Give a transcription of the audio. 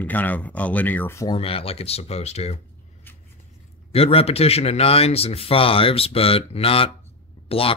Kind of a linear format like it's supposed to. Good repetition of nines and fives, but not block.